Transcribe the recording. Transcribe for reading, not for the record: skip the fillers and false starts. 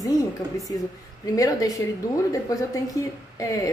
Que eu preciso... Primeiro eu deixo ele duro, depois eu tenho que